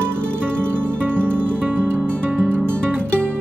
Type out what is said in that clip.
(no speech)